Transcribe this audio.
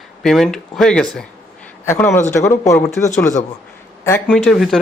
Payment হয়ে গেছে। এখন আমরা যেটা করবো, পরবর্তীতে চলে যাব। 1 মিনিটের ভিতরে।